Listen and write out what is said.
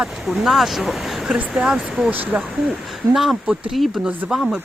Нашого християнського шляху нам потрібно з вами.